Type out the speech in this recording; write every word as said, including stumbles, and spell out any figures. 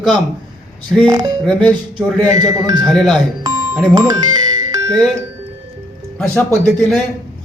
काम श्री रमेश चोरडिया यांच्याकडून झालेलं आहे आणि म्हणून ते अशा पद्धतीने.